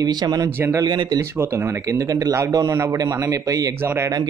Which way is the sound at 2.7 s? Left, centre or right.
Right.